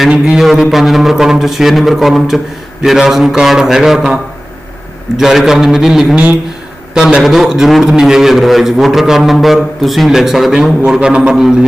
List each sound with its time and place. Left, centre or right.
0.1 s a man's voice: centre